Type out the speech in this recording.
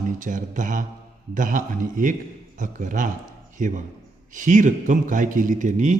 आणि 4 10, 10 आणि 1 11. हे बघा, ही रक्कम काय केली त्यांनी?